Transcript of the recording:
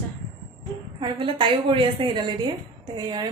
আৰু এইফালে তাইও কৰি আছে সেইডালেদিয়ে। ইয়াৰে।